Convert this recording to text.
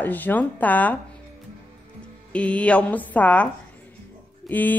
Jantar e almoçar. E